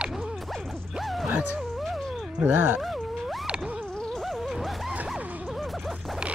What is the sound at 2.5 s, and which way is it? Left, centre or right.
Speech, right.